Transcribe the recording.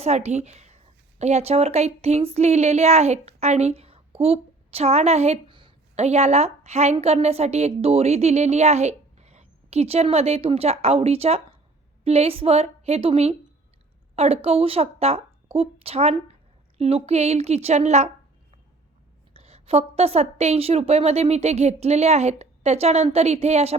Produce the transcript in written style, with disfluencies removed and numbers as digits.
साठी याच्यावर काही थिंग्स लिहिलेले आहेत आणि खूप छान आहेत. याला हँग करण्यासाठी एक दोरी दिलेली आहे. किचनमध्ये तुमच्या आवडीच्या प्लेसवर हे तुम्ही अडकवू शकता. खूप छान लुक येईल किचनला. फक्त 87 रुपयेमध्ये मी ते घेतलेले आहेत. त्याच्यानंतर इथे अशा.